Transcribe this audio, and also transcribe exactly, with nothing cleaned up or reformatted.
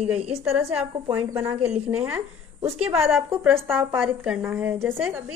गई। इस तरह से आपको पॉइंट बना के लिखने हैं। उसके बाद आपको प्रस्ताव पारित करना है। जैसे सभी।